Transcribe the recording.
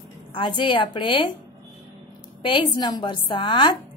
આજે આપણે page number 7.